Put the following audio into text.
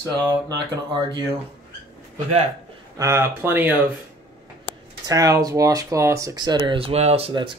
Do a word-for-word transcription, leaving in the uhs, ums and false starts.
So not gonna argue with that. Uh, plenty of towels, washcloths, et cetera as well, so that's